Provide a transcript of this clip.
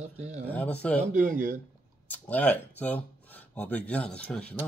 Yeah, that's it. I'm doing good. All right, so while Big John is finishing up.